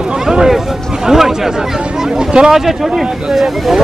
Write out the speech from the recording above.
चलो आजा छोटी।